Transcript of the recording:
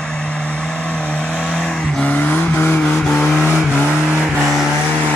(no speech)